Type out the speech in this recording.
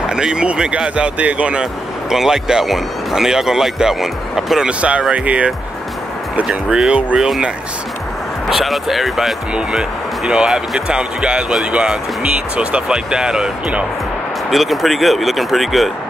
I know you movement guys out there gonna like that one. I know y'all gonna like that one. I put it on the side right here, looking real, real nice. Shout out to everybody at the movement. You know, I have a good time with you guys, whether you go out to meets or stuff like that, or, you know, we looking pretty good. We looking pretty good.